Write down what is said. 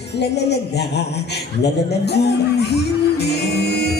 La la la la, la la la la. Kung hindi.